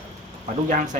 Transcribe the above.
ปลาดุกย่างใส่